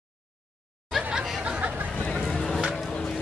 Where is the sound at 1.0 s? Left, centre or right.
Right.